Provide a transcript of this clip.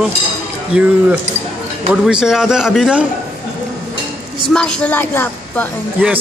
You, what do we say, Abida? Smash the like button. Yes.